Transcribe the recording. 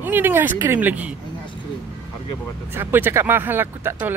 Ini dengan aiskrim lagi. Dengan aiskrim. Harga berpatutan. Siapa cakap mahal aku tak tahu.